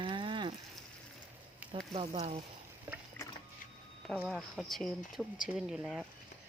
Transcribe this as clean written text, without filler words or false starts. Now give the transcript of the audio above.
รดเบาๆ เพราะว่าเขาชื้นชุ่มชื้นอยู่แล้ว